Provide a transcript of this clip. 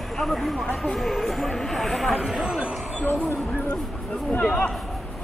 他们比我还痛苦，我你想他妈的，交通是不是？